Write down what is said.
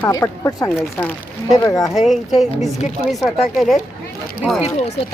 हां, पटपट सांगायचं. हां, हे बघा, हे इथे बिस्किट तुम्ही स्वतः केले? बिस्किट हो, स्वतः.